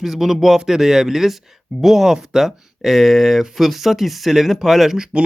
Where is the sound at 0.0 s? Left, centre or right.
Centre.